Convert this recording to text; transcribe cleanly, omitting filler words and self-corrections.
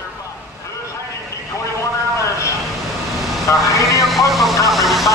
Lewis Haney, 21 Alice. Haney Equipment Company.